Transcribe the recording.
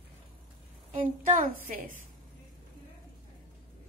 Entonces.